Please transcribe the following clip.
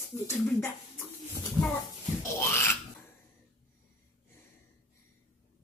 Take me back.